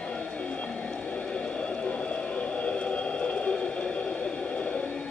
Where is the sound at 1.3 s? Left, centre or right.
Left.